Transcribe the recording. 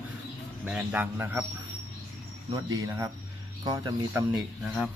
แบรนด์ดังนะครับ นวดดีนะครับ ก็จะมีตำหนินะครับ